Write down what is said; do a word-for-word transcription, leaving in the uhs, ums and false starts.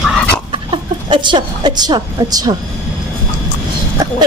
अच्छा अच्छा अच्छा।